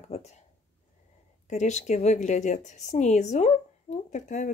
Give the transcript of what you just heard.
Вот корешки выглядят снизу. Вот такая вот.